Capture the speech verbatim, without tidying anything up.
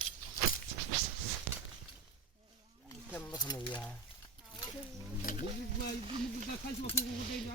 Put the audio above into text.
కిందకున్నాయ్యా. ముగ్గురు కలిసి ఒక్కొక్క.